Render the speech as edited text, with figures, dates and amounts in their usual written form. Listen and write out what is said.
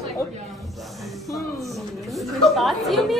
Thoughts, you mean?